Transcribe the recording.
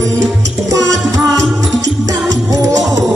ฟ้าทางดังโพ